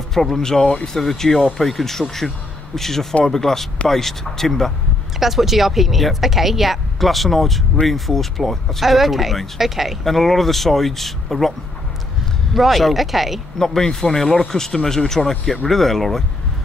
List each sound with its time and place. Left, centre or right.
0.1 s speech: centre
0.4 s a man's voice: centre
5.2 s speech: centre
8.8 s speech: centre
10.0 s speech: centre
12.5 s speech: centre
13.6 s a man's voice: centre